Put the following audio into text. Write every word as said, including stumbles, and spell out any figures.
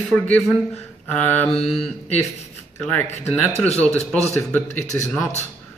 Forgiven um, if like the net result is positive, but it is not.